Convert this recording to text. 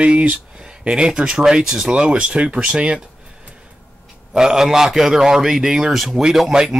And interest rates as low as 2%. Unlike other RV dealers, we don't make